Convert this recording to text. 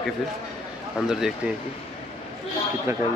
के फिर अंदर देखते हैं कि कितना टाइम।